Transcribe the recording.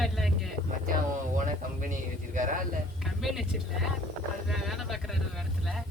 இல்லை இங்கே. மச்சான் ஓனா கம்பெனி வச்சிருக்காரா இல்லை? கம்பெனி வச்சிடல, அது வேலை பார்க்குறாரு ஒரு இடத்துல.